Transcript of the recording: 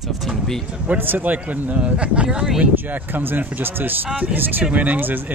Tough team to beat. What's it like when Jack comes in for just his 2 innings?